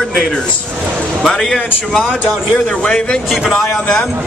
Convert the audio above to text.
Coordinators. Maria and Shema down here, they're waving. Keep an eye on them.